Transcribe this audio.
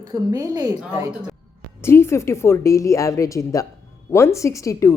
ಮೇಲೆ ಇರ್ತಾ ಇತ್ತು. 354 ಡೈಲಿ ಆವ್ರೇಜಿಂದ 162.